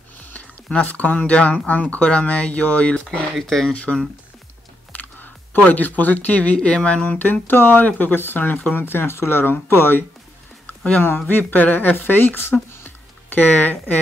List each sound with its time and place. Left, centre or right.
0.3 s speech: left
3.3 s speech: centre
3.7 s speech: left
4.9 s music: left
5.7 s speech: left
7.4 s speech: left